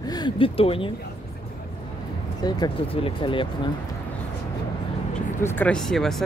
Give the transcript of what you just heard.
Бетоне. Смотри, как тут великолепно. Как тут красиво.